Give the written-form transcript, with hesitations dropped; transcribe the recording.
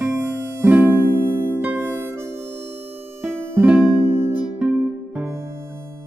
(no speech)